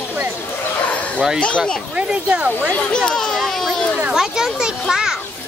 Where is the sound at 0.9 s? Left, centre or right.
Left.